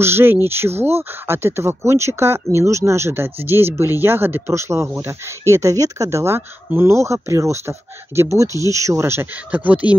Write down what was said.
Уже ничего от этого кончика не нужно ожидать. Здесь были ягоды прошлого года. И эта ветка дала много приростов, где будет еще урожай. Так вот,